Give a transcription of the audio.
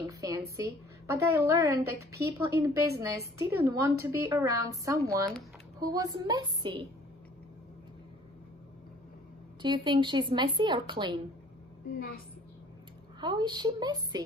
Fancy, but I learned that people in business didn't want to be around someone who was messy. Do you think she's messy or clean? Messy. How is she messy?